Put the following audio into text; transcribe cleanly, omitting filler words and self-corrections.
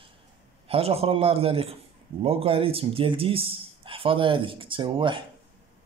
حاجة أخرى الله يرضي عليكم، لوغاريتم ديال 10، حفظ هذيك، تساوي واحد.